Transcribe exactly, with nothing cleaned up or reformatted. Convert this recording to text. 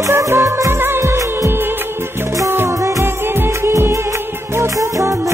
පමණයි මාව රැගෙන ගියේ ඔබ.